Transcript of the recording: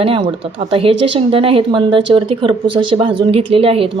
आवडतात. आता हे जे शेंगदाणे आहेत मंदाच्यावरती खरपूस असे भाजून घेतलेले आहेत.